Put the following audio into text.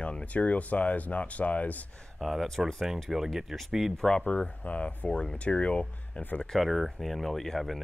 On material size, notch size, that sort of thing, to be able to get your speed proper for the material and for the cutter, the end mill that you have in there.